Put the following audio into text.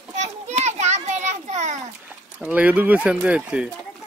লাগে দুগু সেন যাচ্ছে।